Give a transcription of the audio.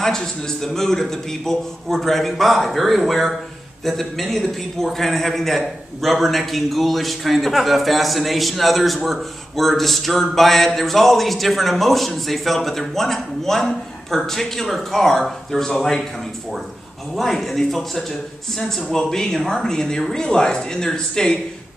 Consciousness, the mood of the people who were driving by. Very aware that many of the people were kind of having that rubbernecking, ghoulish kind of fascination. Others were disturbed by it. There was all these different emotions they felt, but there one particular car, there was a light coming forth. A light, and they felt such a sense of well-being and harmony, and they realized in their state,